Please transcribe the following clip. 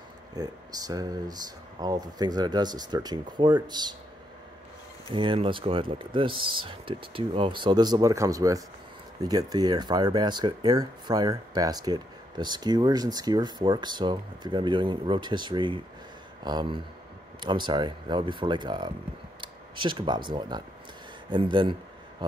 It says all the things that it does. It's 13 quarts. And let's go ahead and look at this. Oh, so this is what it comes with. You get the air fryer basket, the skewers and skewer forks. So if you're going to be doing rotisserie, I'm sorry, that would be for like shish kebabs and whatnot. And then